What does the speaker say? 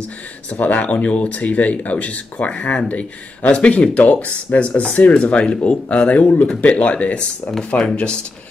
stuff like that on your TV, which is quite handy. Speaking of docks, there's a series available. They all look a bit like this, and the phone just